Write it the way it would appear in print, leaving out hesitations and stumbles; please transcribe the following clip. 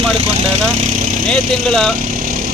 ಮಾಡಿಕೊಂಡಾಗ ಮೇ ತಿಂಗಳ.